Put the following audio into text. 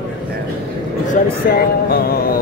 久々。